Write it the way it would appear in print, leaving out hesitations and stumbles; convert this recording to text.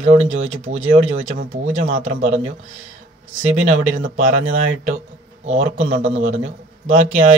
പലരോടും ചോദിച്ചു. പൂജയോട് ചോദിച്ചപ്പോൾ പൂജ മാത്രം പറഞ്ഞു സിബിൻ അവിടെ ഇരുന്ന് പറഞ്ഞതായിട്ട് ഓർക്കുന്നുണ്ടെന്ന് പറഞ്ഞു. ബാക്കി.